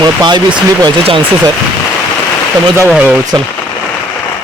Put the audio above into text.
पाय बी स्लिप व्हायचे चान्सेस आहेत, त्यामुळे जाऊ हळूहळू. चला.